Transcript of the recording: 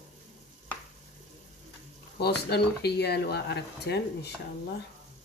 Hoos dhan wixii yaalo waa aragteen, insha Allah.